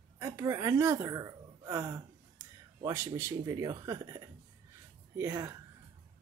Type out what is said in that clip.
Another washing machine video. Yeah.